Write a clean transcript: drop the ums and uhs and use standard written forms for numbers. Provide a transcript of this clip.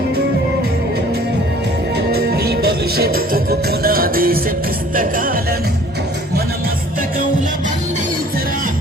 నీ భవిష్యత్తుకు పునాదేశ పుస్తకాలను మన మస్తకంల బంధించరా.